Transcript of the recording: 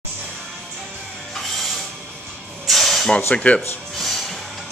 Come on, sink hips.